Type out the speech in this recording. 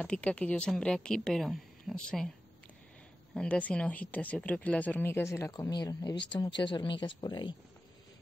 Matica que yo sembré aquí, pero no sé, anda sin hojitas. Yo creo que las hormigas se la comieron. He visto muchas hormigas por ahí.